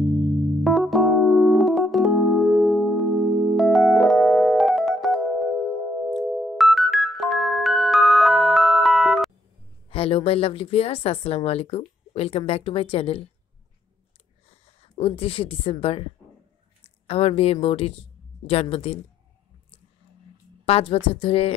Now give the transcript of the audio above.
Hello my lovely viewers, আসসালামু আলাইকুম। Welcome back to my channel. 29শে December আমার মেয়ে মৌরির জন্মদিন। 5 বছর ধরে।